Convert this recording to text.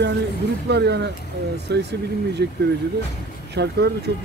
Yani gruplar yani sayısı bilinmeyecek derecede. Şarkıları da çok.